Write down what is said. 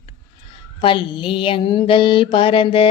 பல்லியங்கள் பரந்த.